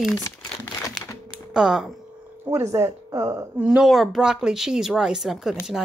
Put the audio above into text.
What is that? Knorr broccoli cheese rice that I'm cooking tonight.